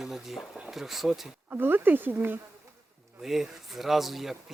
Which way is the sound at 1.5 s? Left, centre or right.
Right.